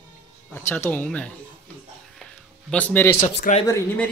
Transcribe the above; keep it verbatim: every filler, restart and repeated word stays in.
अच्छा तो हूँ मैं, बस मेरे सब्सक्राइबर ही नहीं मेरी।